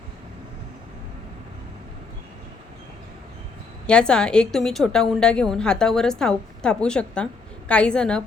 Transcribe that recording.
याचा एक तुम्ही छोटा उंडा घेऊन हातावरच थापू शकता. काही जण.